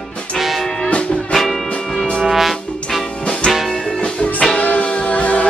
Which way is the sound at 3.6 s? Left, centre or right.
Centre.